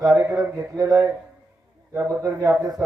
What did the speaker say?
कार्यक्रम घेतलेला आहे, त्याबद्दल मी आपले.